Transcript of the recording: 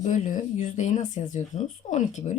Bölü yüzdeyi nasıl yazıyordunuz? 12 bölü.